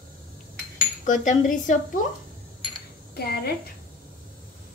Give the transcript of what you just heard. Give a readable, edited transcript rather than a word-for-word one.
ಕೊತ್ತಂಬರಿ ಸೊಪ್ಪು, ಕ್ಯಾರೆಟ್.